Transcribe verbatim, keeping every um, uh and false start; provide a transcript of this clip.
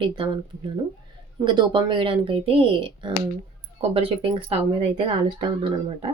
ఇద్దాం అనుకుంటున్నాను. ఇంకా ధూపం వేయడానికైతే కొబ్బరి చెప్పు ఇంకా స్టవ్ మీద అయితే కాలుస్తూ ఉన్నాను అనమాట.